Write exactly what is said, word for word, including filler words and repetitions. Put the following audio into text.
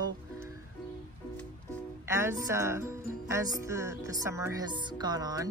As, uh, as the, the summer has gone on,